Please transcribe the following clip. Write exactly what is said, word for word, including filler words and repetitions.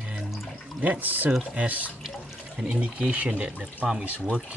And that serves as an indication that the pump is working.